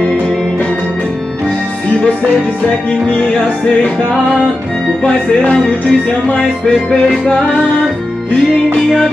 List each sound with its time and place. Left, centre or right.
2.9 s music: centre
5.7 s music: left